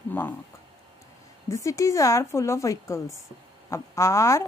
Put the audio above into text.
Mark. The cities are full of vehicles. अब R.